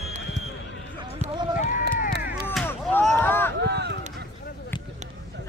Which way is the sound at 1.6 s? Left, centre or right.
Left.